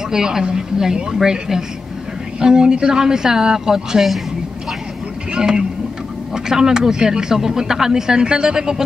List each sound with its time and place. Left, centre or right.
0.1 s speech: centre
5.3 s speech: right